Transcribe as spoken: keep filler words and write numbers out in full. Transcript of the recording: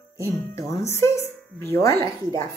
Entonces vio a la jirafa.